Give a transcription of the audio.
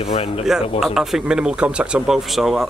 Other end, yeah, I think minimal contact on both, so.